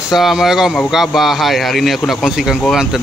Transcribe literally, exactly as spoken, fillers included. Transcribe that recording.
Assalamualaikum, apa khabar? Hai, hari ni aku nak kongsikan korang tentang